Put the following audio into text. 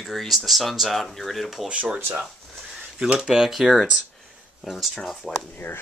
Degrees, the sun's out, and you're ready to pull shorts out. If you look back here, it's, well, let's turn off light in here.